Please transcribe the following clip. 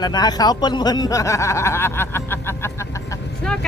ละนะขาวเปิ้นเปิ้น แล้วก